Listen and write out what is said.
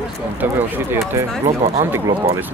Un tad vēl šitie te antiglobālismi.